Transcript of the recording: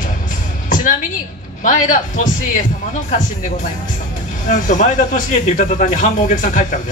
ざいます。ちなみに前田利家様の家臣でございました。なんと前田利家って言った途端に半分お客さん帰ったので。